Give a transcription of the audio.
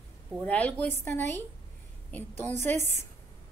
Por algo están ahí. Entonces,